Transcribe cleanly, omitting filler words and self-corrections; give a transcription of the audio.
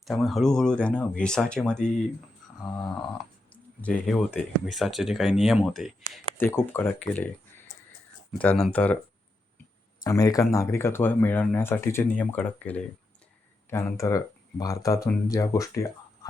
त्यामुळे हळूहळू त्यानं व्हिसाचे मध्ये जे हे होते, व्हिसाचे जे काही नियम होते ते खूप कडक केले. त्यानंतर अमेरिकन नागरिकत्व मिळवण्यासाठीचे नियम कडक केले. त्यानंतर भारतातून ज्या गोष्टी.